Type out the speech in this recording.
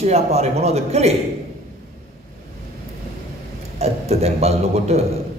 ව්‍යාපාරය මොනවද කළේ? ඇත්ත දැන් බලනකොට.